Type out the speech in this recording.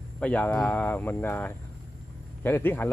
Bây giờ mình sẽ đi tiến hành.